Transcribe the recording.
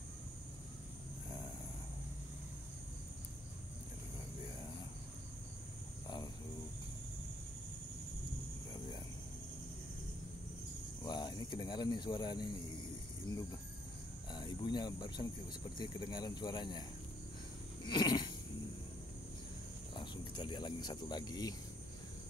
Nah, ya, langsung. Wah, ini kedengaran nih suara nih induk. Nah, ibunya barusan seperti kedengaran suaranya. Langsung kita lihat lagi satu lagi.